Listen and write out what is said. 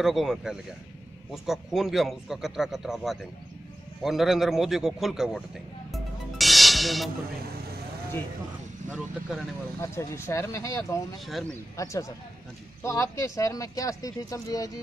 रगों में फैल गया है। उसका खून भी हम उसका कतरा कतरा बहा देंगे और नरेंद्र मोदी को खुल के वोट देंगे। मेरा नाम प्रवीण है जी। मैं रोहतक का रहने वाला हूँ। अच्छा जी, शहर में है या गांव में? शहर में ही। अच्छा सर। हाँ जी। तो आपके शहर में क्या स्थिति चल रही है जी?